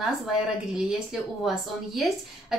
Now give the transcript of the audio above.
Нас в аэрогриле. Если у вас он есть,